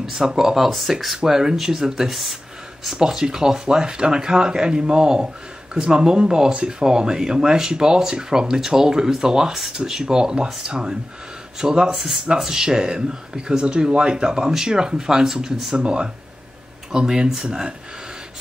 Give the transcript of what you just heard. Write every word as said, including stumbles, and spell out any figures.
So I've got about six square inches of this spotted cloth left, and I can't get any more because my mum bought it for me, and where she bought it from, they told her it was the last that she bought last time. So that's a, that's a shame, because I do like that, but I'm sure I can find something similar on the internet.